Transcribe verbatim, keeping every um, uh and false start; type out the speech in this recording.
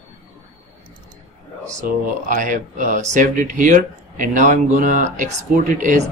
So I have uh, saved it here, and now I'm gonna export it as.